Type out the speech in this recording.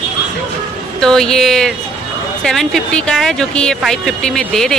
तो ये 750 का है, जो कि ये 550 में दे देंगे।